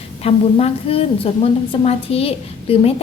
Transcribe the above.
ทำบุญมากขึ้น สวดมนต์ทำสมาธิ หรือแม้แต่